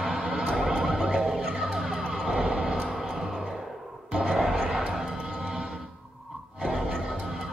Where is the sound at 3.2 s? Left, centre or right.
Right.